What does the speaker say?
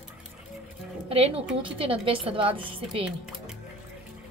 Rernu uključite na 220 stepeni.